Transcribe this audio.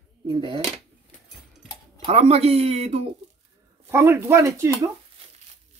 인데 바람막이도 광을 누가 냈지 이거?